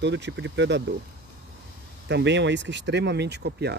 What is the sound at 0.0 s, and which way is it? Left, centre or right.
Speech, right.